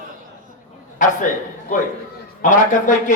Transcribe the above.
আছে কই আমার আকাশ ভাই? কে?